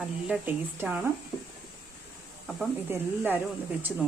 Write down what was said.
നല്ല ടേസ്റ്റാണ്. അപ്പം ഇതെല്ലാവരും ഒന്ന് വെച്ച് നോക്കുക.